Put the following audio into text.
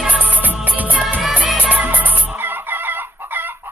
(no speech)